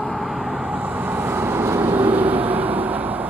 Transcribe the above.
(no speech)